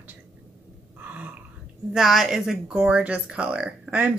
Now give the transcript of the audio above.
That is a gorgeous color. I'm